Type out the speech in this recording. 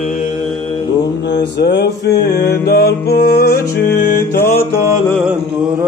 Dumnezeu fiind al păcii, Tatăl.